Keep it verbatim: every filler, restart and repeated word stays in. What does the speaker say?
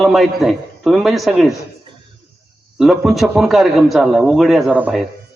माहित नाही, तुम्ही म्हणजे सगळेच लपून छपून कार्यक्रम चाललाय, उघड या जरा बाहेर.